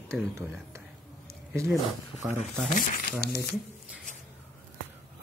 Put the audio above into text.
त्वरित हो जाता है, इसलिए बहुत उपकार होता है पढ़ने से।